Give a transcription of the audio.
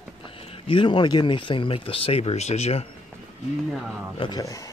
You didn't want to get anything to make the sabers, did you? No. Okay.